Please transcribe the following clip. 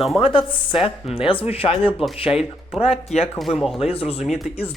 Nomada – це незвичайний блокчейн проект, як ви могли зрозуміти із